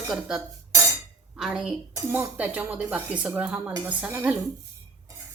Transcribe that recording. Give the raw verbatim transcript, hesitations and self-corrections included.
करतात आणि मग त्याच्यामध्ये बाकी सगळं हा मालमसाला घालून.